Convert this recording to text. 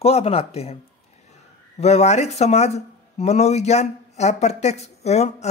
को अपनाते हैं। व्यवहारिक समाज मनोविज्ञान अप्रत्यक्ष एवं